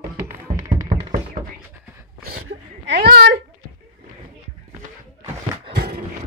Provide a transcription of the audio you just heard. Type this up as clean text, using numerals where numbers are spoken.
Hang on.